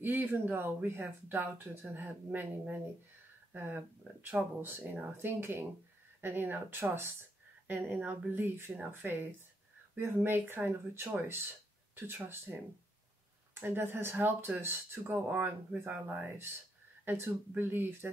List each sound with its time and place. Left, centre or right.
0.0 s speech: right
13.6 s speech: right